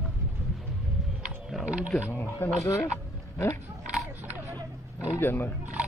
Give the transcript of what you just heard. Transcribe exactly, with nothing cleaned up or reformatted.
Ya, hujan lah. Kan ada ya? Eh? Hujan lah.